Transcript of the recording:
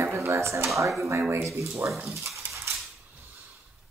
Nevertheless, I will argue my ways before him.